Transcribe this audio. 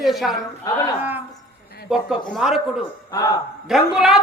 చేశాను. ఒక్క కుమారకుడు గంగులా.